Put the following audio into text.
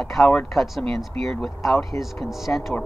A coward cuts a man's beard without his consent or